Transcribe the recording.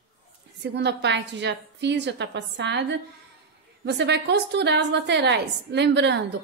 Segunda parte já fiz, já tá passada. Você vai costurar as laterais. Lembrando,